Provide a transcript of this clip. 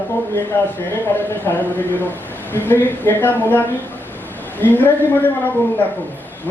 मी एका शहरेपाड्याच्या शाळेमध्ये गेलो, तिथले एका मुलाने इंग्रजीमध्ये मला बोलून दाखवलं.